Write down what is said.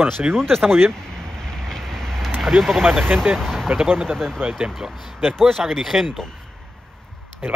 Bueno, Selinunte está muy bien. Había un poco más de gente, pero te puedes meter dentro del templo. Después, Agrigento. El